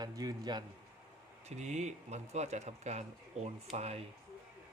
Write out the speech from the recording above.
ยืนยัน ทีนี้มันก็จะทำการโอนไฟล์